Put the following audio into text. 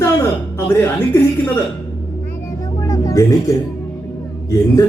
അവരെ അനുഗ്രഹിക്കുന്നത്? എനിക്ക് എന്റെ